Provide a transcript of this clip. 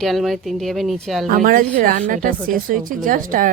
আলমারি তিনটে যাবে, নিচে আলমারি। আমার আজকে রান্নাটা শেষ হয়েছে জাস্ট।